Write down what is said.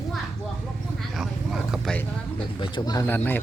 เอามาเข้าไปเบิ่งไปชมทางด้านใน